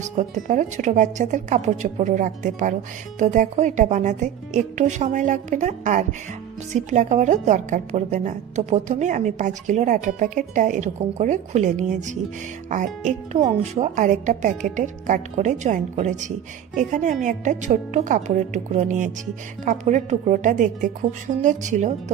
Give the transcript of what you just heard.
করতে পারো, ছোট বাচ্চাদের কাপড় চোপড়ও রাখতে পারো। তো দেখো, এটা বানাতে একটু সময় লাগবে না আর সিপ লাগাবারও দরকার পড়বে না। তো প্রথমে আমি 5 কিলোর আটার প্যাকেটটা এরকম করে খুলে নিয়েছি আর একটু অংশ আরেকটা প্যাকেটের কাট করে জয়েন করেছি। এখানে আমি একটা ছোট্ট কাপড়ের টুকরো নিয়েছি। কাপড়ের টুকরোটা দেখতে খুব সুন্দর ছিল। তো।